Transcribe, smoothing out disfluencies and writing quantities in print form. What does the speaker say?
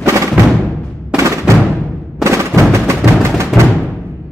(no speech)